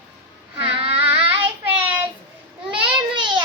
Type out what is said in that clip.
Hi friends, మేము.